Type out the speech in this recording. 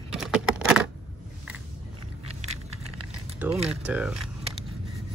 2 meter.